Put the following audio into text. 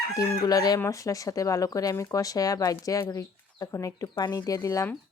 ডিমগুলারে মশলার সাথে ভালো করে আমি কষায়া বাজিয়ে এখন একটু পানি দিয়ে দিলাম।